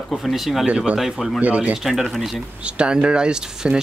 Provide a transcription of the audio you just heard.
आपको फिनिशिंग वाली जो बताई फुल मुंडा वाली standard finishing, standardised.